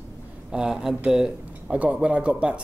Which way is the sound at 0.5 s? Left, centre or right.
Centre.